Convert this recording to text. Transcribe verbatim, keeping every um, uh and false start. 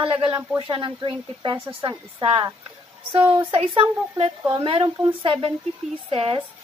Halaga lang po siya ng twenty pesos ang isa. So, sa isang booklet po, meron pong seventy pieces.